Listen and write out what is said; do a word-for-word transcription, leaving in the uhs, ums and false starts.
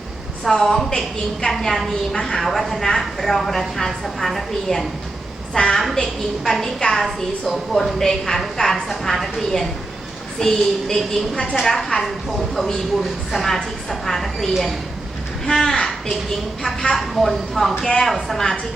สอง. เด็กหญิงกัญญาณีมหาวัฒนะรองประธานสภานักเรียน สาม. เด็กหญิงปัญนิกาศรีโสพลเลขานุการสภานักเรียน สี่. เด็กหญิงพัชรพันธ์พงษ์ทวีบุญสมาชิกสภานักเรียน ห้า. เด็กหญิงภคมนทองแก้วสมาชิก